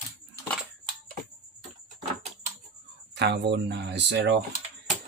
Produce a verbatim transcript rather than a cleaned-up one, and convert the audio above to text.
Thang volt zero.